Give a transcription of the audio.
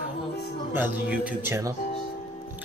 My YouTube channel.